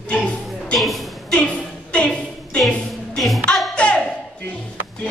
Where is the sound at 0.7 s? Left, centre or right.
Centre.